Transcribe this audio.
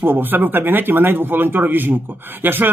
Слово, в себе в кабінеті мене і двох волонтерів і жінку. Якщо я